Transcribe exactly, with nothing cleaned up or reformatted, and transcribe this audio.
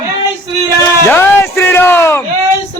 Jai Sriram. Jai Sriram.